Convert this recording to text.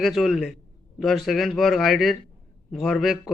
চললে 10 সেকেন্ড পর গাড়িটির ভরবেগ।